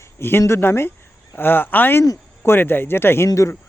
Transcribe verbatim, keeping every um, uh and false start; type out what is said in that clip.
হিন্দুর নামে আইন করে দেয়, যেটা হিন্দুর।